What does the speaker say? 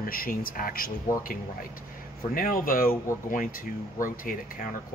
Machine's actually working right. For now, though, we're going to rotate it counterclockwise.